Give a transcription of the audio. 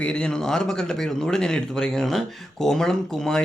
പേര് ഞാൻ 6 മക്കളുടെ പേര് ഒന്നുകൂടെ ഞാൻ എടുത്തു പറയുകയാണ്. കോമളം, കുമാരി.